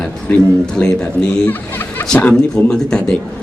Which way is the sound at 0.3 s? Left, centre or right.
Centre.